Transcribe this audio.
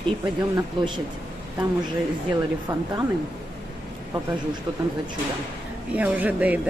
И пойдем на площадь. Там уже сделали фонтаны. Покажу, что там за чудо. Я уже доедаю.